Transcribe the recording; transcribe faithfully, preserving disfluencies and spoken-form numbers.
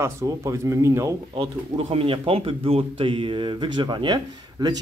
Czasu, powiedzmy, minął od uruchomienia pompy, było tutaj wygrzewanie. Lecimy.